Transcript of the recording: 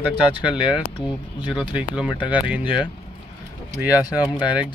तक चार्ज कर लिया है, 203 किलोमीटर का रेंज है। तो यहाँ से हम डायरेक्ट।